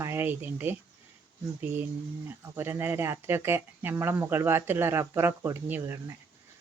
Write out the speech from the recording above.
മഴ പെയ്തിട്ടുണ്ട്. പിന്നെ അതുപോലെ ഇന്നലെ രാത്രിയൊക്കെ നമ്മളെ മുകൾ ഭാഗത്തുള്ള റബ്ബറൊക്കെ ഒടിഞ്ഞ് വീണ്.